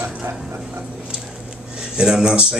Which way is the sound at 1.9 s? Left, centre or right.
Centre.